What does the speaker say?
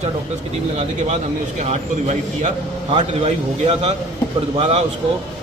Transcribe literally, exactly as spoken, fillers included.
Doctors की team लगाने के बाद हमने उसके हार्ट को रिवाइव किया। हार्ट रिवाइव हो गया था, पर दोबारा उसको।